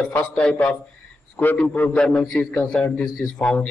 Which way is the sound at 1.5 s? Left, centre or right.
Left.